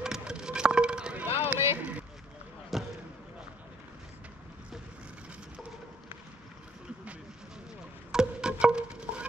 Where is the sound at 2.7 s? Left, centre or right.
Centre.